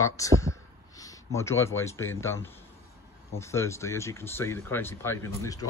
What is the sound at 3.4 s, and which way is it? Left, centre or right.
Speech, centre.